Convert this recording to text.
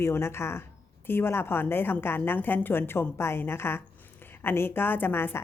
วิวนะคะ ที่วราพรได้ทำการนั่งแท่นชวนชมไปนะคะ อันนี้ก็จะมาสา